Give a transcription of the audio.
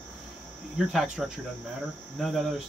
Your tax structure doesn't matter. None of that other